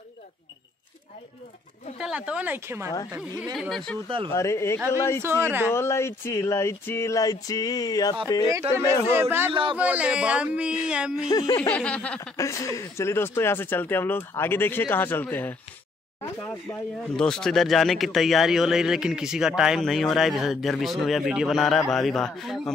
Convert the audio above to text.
तो नहीं खे मारत अभी। अरे एक लाइची दो लाइची लाइची लाइची आ पेट में हो बाबू बोले अम्मी अम्मी। चलिए दोस्तों यहाँ से चलते हैं हम लोग, आगे देखिए कहाँ चलते हैं। दोस्तों इधर जाने की तैयारी हो रही है लेकिन किसी का टाइम नहीं हो रहा है। इधर विष्णु भैया वीडियो बना रहा है, भाभी।